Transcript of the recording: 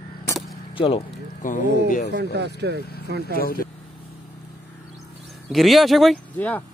चलो काम हो गया। Fantastic, fantastic. गिरी है आशिक भाई? जी हाँ।